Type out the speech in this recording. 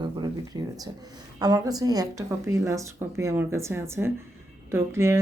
করে বিক্রি হয়েছে। আমার কাছে এই একটা copy, last copy আমার কাছে আছে। তো ক্লিয়ার।